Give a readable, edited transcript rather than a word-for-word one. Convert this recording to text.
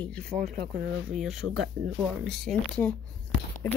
De forslag kunne vi så got Center.